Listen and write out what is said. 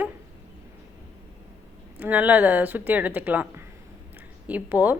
நல்லா அதை சுற்றி எடுத்துக்கலாம். இப்போது.